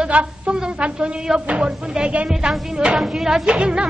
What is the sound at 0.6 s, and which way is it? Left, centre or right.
A woman's voice, centre.